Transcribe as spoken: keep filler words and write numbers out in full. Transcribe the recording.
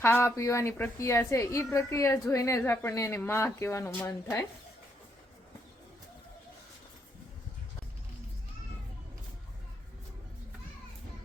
ખાવા પીવાની પ્રક્રિયા છે, એ પ્રક્રિયા જોઈને જ આપણને એને માં કહેવાનું મન થાય.